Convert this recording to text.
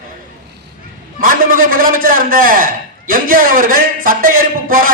மாண்புமிகு முதலமைச்சராக இருந்த எம்ஜிஆர் அவர்கள் சட்ட எரிப்பு போராட்டம்.